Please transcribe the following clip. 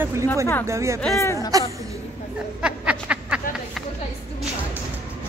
Kulipwa ni kugawia pesa. Nafaa kunilipa. That exposure is too much.